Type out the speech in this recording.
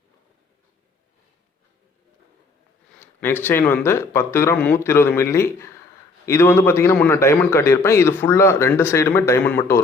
Next chain வந்து 10 gram 120 milli. இது வந்து பார்த்தீங்கன்னா முன்ன டைமண்ட் காட்டியிருப்பேன். இது ஃபுல்லாக ரெண்டு சைடுமே டைமண்ட் மட்டும் வரும்.